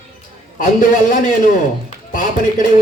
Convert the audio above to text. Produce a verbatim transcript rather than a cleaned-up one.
అందువల్ల నేను పాపని ఇక్కడే.